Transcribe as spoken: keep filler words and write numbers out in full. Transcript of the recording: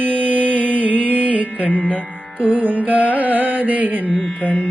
கண்ணா தூங்காதே என் கண்.